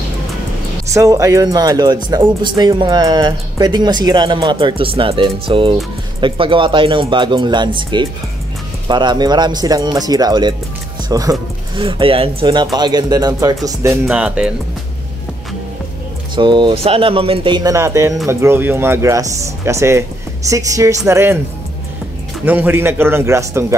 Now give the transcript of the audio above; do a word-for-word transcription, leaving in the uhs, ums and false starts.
So, ayun mga lods, naubos na yung mga pwedeng masira ng mga tortoise natin. So, nagpagawa tayo ng bagong landscape para may marami silang masira ulit. So, ayan. So, napakaganda ng tortoise den natin. So, sana ma-maintain na natin, mag-grow yung mga grass. Kasi, six years na rin nung huli nagkaroon ng grass tong